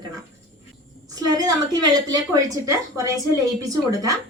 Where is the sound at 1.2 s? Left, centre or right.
Centre.